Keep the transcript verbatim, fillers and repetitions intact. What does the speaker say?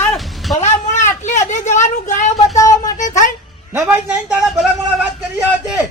ભલા મોણા આટલી હદે જવાનું ગાયો બતાવવા માટે થાય? નવાઈ જ નહીં તારા ભલા મોણા વાત કરી રહ્યા છે.